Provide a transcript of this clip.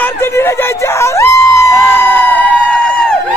Argentina jajal.